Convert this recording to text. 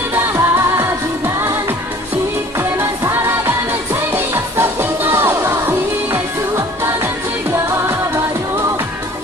다 하지만 쉽게만 살아가면 재미없어. 빙고 피할 수 없다면 즐겨봐요.